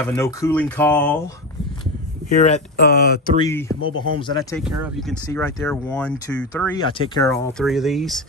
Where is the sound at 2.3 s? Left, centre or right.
Left.